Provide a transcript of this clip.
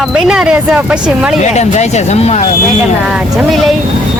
બન્યા રહેજો, પછી મળીએ. મેડમ જાય છે જમવા. મેડમ, હા, જમી લઈ.